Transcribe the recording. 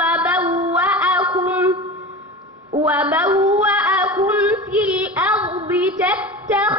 وبوأكم في الأرض.